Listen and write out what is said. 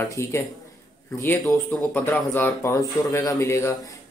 ठीक है, ये दोस्तों को 15,500 रुपये का मिलेगा।